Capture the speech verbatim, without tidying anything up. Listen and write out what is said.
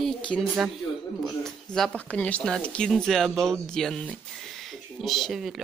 И кинза. Вот. Запах, конечно, от кинзы обалденный. И щавелек.